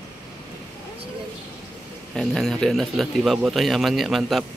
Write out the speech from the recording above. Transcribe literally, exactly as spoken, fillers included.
Hen Hen Heriana sudah tiba, botolnya amannya mantap.